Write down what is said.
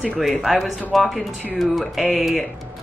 If I was to walk into a